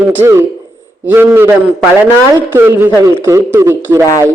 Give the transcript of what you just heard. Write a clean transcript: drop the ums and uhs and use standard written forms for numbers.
என்று என்னிடம் பல நாள் கேள்விகள் கேட்டிருக்கிறாய்.